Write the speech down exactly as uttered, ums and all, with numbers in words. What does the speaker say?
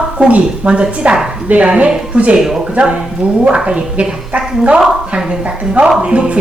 고기 먼저 찌다가 네. 그다음에 부재료, 그죠? 네. 무 아까 예쁘게 다 깎은 거, 당근 깎은 거 네. 넣고요.